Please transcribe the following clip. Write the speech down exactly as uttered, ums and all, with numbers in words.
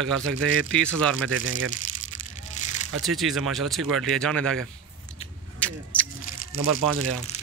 कर सकते हैं, ये तीस हज़ार में दे देंगे। अच्छी चीज़ है माशाल्लाह, अच्छी क्वालिटी है। जाने दागे नंबर पाँच लिया।